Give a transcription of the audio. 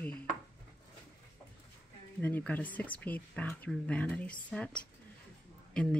And then you've got a 6-piece bathroom vanity set in the